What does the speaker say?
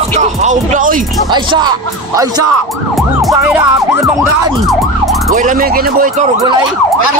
Hawda oy! Ay sa! Ay sa! Putang ina, pinabanggaan! Uy, lami ang kinabuhi ko, walay.